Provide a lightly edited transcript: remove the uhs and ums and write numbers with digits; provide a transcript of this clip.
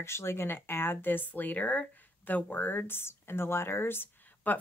Actually going to add this later, the words and the letters, but